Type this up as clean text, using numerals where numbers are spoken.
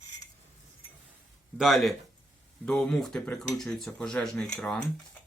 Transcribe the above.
Далі до муфти прикручується пожежний кран.